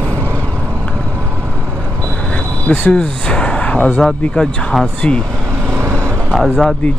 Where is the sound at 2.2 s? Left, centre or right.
Centre.